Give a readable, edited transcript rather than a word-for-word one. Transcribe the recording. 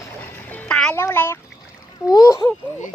ตายแล้วแหละ อู้